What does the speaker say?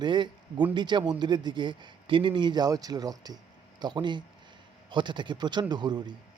গুন্ডিচা মন্দিরের দিকে টেনে নিয়ে যাওয়া হচ্ছিল রথটি। তখনই হতে থাকে প্রচণ্ড হুড়োহুড়ি।